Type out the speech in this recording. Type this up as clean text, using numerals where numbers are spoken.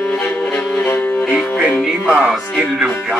Ich bin niemals in Lugano.